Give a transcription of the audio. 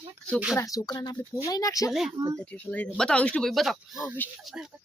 છોકરાને આપણે ફોલાઈ નાખશે. બતાવો વિષ્ણુભાઈ, બતાવો.